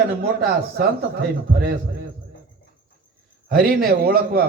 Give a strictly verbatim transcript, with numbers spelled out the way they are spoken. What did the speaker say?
અને મોટા સંત થઈને ફરે છે. હરિને ઓળખવા.